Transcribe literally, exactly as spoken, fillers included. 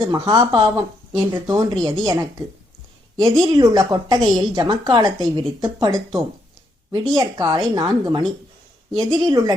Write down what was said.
மகாபாவம் என்று தோன்றியது எனக்கு. எதிரிலுள்ள கொட்டகையில் ஜமக்காளத்தை விரித்து படுத்தோம். விடியற்காலை நான்கு மணி. எதிரிலுள்ள.